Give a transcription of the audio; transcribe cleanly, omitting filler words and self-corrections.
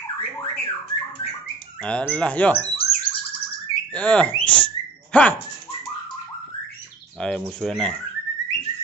Alah yo. Ya. Ha. Ayo musuhnya.